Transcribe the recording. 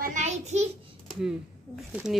बनाई थी। कितनी।